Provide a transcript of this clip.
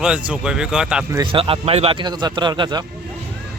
झोप बिक आतमध्ये आतमध्ये बाकी सगळं जत्रा सारखाच.